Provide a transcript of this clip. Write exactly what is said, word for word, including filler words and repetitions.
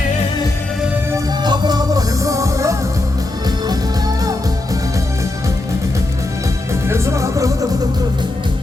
앞으로 앞으로 현수막 앞으로. 현수막 앞으로 붙어 붙어 붙어.